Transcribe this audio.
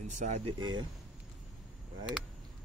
Inside the ear, right?